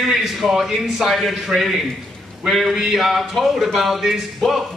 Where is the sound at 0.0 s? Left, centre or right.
Centre.